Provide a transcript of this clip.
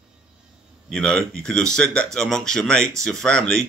You know, you could have said that amongst your mates, your family.